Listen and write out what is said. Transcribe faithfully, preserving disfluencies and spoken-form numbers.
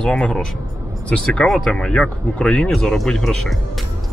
З вами гроші. Це ж цікава тема, як в Україні заробити грошей.